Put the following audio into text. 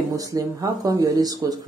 Muslim, how come you always quote?